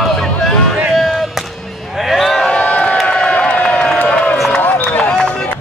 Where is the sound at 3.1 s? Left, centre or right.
Centre.